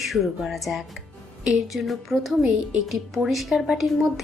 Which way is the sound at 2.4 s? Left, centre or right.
Right.